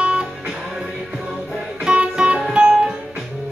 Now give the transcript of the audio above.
I recall back the time.